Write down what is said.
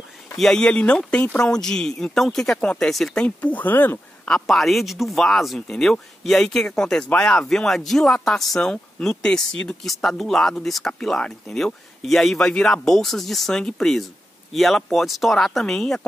E aí ele não tem para onde ir. Então o que que acontece? Ele está empurrando a parede do vaso, entendeu? E aí o que que acontece? Vai haver uma dilatação no tecido que está do lado desse capilar, entendeu? E aí vai virar bolsas de sangue preso. E ela pode estourar também e